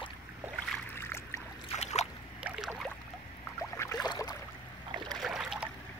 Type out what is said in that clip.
(no speech)